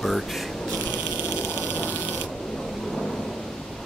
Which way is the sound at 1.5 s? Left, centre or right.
Left.